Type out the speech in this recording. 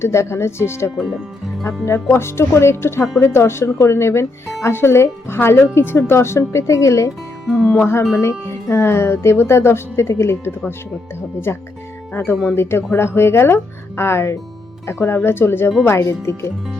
দেখানোর চেষ্টা করলাম। আপনারা কষ্ট করে একটু ঠাকুরের দর্শন করে নেবেন। আসলে ভালো কিছুর দর্শন পেতে গেলে মানে দেবতার দর্শন পেতে গেলে একটু তো কষ্ট করতে হবে। যাক, তো মন্দিরটা ঘোরা হয়ে গেল। আর এখন আমরা চলে যাব বাইরের দিকে।